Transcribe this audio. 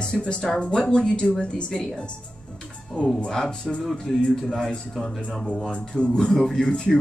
Superstar, what will you do with these videos? Oh, absolutely utilize it on the number 1 2 of YouTube.